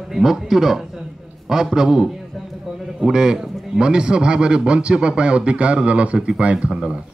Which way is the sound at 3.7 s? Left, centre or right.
Centre.